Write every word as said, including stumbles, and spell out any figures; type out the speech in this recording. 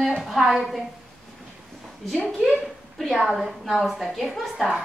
Гаяти. Жінки пряли на ось таких верстатах.